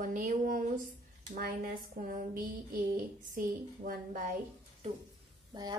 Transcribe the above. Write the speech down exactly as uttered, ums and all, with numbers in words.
નેવું અંશ માઇનસ ખૂણો B A C one by two, બરાબર.